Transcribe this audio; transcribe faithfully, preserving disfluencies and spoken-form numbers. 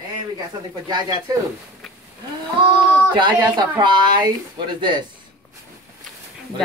And we got something for Jaja too. Oh, Jaja surprise! What is this? What